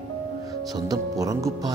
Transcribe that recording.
സ്വന്തം പുറംകുപ്പായ.